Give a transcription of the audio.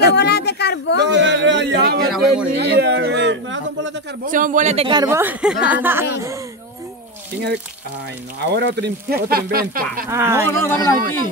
Bolas de carbón. Son bolas de carbón. Son bolas de carbón. Ay, no. Ahora otro invento. No, no, dámela aquí.